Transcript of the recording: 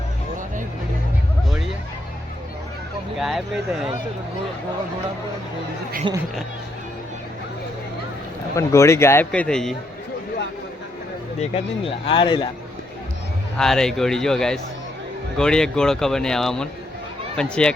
ઘોડી ગાયબ કઈ થઈ નહીં? પણ ઘોડી ગાયબ કઈ થઈ ગઈ? દેખાતી નહીં. આ રહેલા, આ રહી ઘોડી. જો ગાઈસ, ઘોડી એક ઘોડો ખબર નહીં આવા મન પણ છે.